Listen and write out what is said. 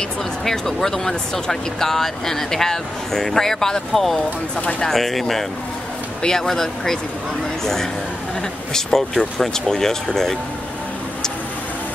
Live as a parish, but we're the ones that still try to keep God in it. They have Amen. Prayer by the pole and stuff like that. Amen. But yeah, we're the crazy people in this. Yeah, I spoke to a principal yesterday.